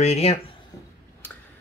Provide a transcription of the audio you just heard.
Reading it.